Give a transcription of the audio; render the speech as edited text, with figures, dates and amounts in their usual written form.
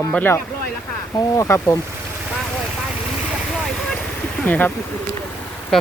หมดแล้ว เรียบร้อยแล้วค่ะ โอ้ครับผม ป้าอ้อยป้านี้เรียบร้อย นี่ครับ